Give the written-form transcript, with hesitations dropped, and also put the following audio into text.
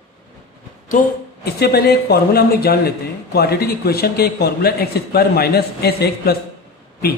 तो इससे पहले एक फार्मूला हम लोग जान लेते हैं। क्वाड्रेटिक इक्वेशन का एक formula x square minus s x plus p।